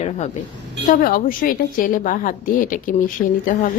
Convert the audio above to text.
হবে। তবে অবশ্যই এটা চেলে বা হাত দিয়ে এটাকে মিশিয়ে নিতে হবে।